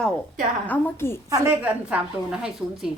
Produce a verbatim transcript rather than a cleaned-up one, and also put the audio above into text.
จ้า เอาเมื่อกี้ ถ้าเลขอันสามตัวนะให้ศูนย์สี่